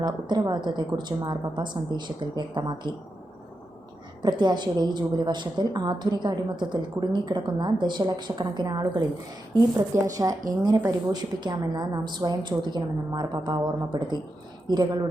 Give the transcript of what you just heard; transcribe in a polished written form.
ഉത്തരവാദിത്വത്തെക്കുറിച്ചും മാർപ്പാപ്പ സന്ദേശത്തിൽ വ്യക്തമാക്കി. പ്രത്യാശയുടെ ഈ ജൂബിലി വർഷത്തിൽ ആധുനിക അടിമത്തത്തിൽ കുടുങ്ങിക്കിടക്കുന്ന ദശലക്ഷക്കണക്കിന് ആളുകളിൽ ഈ പ്രത്യാശ എങ്ങനെ പരിപോഷിപ്പിക്കാമെന്ന് നാം സ്വയം ചോദിക്കണമെന്നും മാർപ്പാപ്പ ഓർമ്മപ്പെടുത്തി. ഇരകളുടെ.